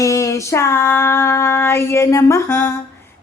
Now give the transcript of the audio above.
ગણેશાય નમઃ.